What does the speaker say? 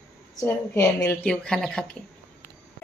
चलो खैर, मिलती हूँ खाना खा के।